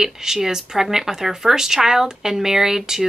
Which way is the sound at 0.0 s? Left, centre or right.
Centre.